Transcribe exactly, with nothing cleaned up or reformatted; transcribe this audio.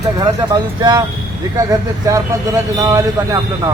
घराच्या बाजूच्या एका घरचे चार पाच जणांचे नाव आले आणि आपलं नाव.